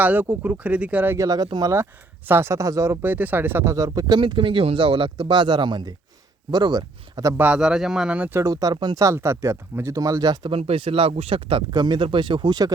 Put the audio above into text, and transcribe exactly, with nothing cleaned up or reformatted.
काळं कोकरू खरेदी करायला गेला का तुम्हाला सहा सात हजार रुपये ते साडेसात हजार रुपये कमीत कमी घेऊन जावं लागतं बाजारामध्ये, बरोबर. आता बाजाराच्या मानानं चढ उतार पण चालतात त्यात, म्हणजे तुम्हाला जास्त पण पैसे लागू शकतात, कमी तर पैसे होऊ शकत.